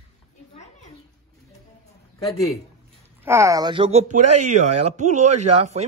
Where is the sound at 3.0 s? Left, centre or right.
Centre.